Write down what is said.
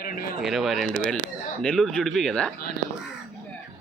22,000. నెల్లూరు జోడిపి కదా?